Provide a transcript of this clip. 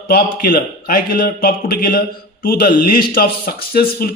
Top केलं. काय केलं? टॉप कुठे केलं? To the list of successful.